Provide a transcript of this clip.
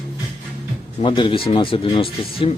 Модель 1897.